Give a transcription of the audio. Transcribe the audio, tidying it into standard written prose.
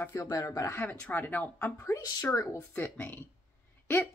I feel better, but I haven't tried it on. I'm pretty sure it will fit me. It